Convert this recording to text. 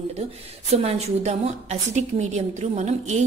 ఉండదు. సో మనం చూద్దాము acidic medium through మనం ఏ